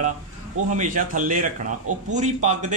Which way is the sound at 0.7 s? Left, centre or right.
Right.